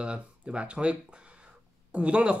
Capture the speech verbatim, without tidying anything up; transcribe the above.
对吧？成为股东的。